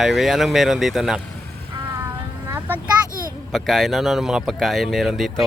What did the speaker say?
Highway. Anong meron dito, Nak? Pagkain. Pagkain. Ano ang mga pagkain meron dito?